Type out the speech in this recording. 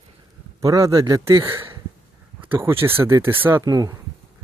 Порада для тих, хто хоче садити сад, ну,